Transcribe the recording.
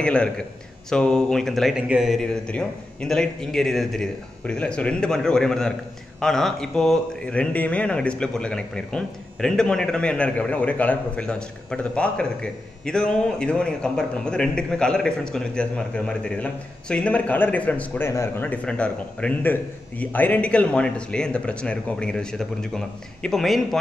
இருக்குது. ஸோ உங்களுக்கு இந்த லைட் எங்கே எரியறது தெரியும், இந்த லைட் இங்கே எரியறது தெரியுது, புரியுதுல? ஸோ ரெண்டு மானிட்டர் ஒரே மாதிரி தான் இருக்குது. ஆனால் இப்போது ரெண்டையுமே நாங்கள் டிஸ்பிளே போர்ட்டில் கனெக்ட் பண்ணியிருக்கோம். ரெண்டு மானிட்டருமே என்ன இருக்குது அப்படின்னா ஒரே கலர் ப்ரொஃபைல் தான் வச்சிருக்கு. பட் அதை பார்க்குறதுக்கு இதுவும் இதுவும் நீங்கள் கம்பேர் பண்ணும்போது ரெண்டுக்குமே கலர் டிஃப்ரென்ஸ் கொஞ்சம் வித்தியாசமாக இருக்கிற மாதிரி தெரியுதுல. ஸோ இந்த மாதிரி கலர் டிஃப்ரென்ஸ் கூட என்ன இருக்கும்னா டிஃப்ரெண்ட்டாக இருக்கும். ரெண்டு ஐடென்டிக்கல் மானிட்டர்ஸ்லேயே இந்த பிரச்சனை இருக்கும் அப்படிங்கிற விஷயத்தை புரிஞ்சுக்கோங்க. இப்போ மெயின்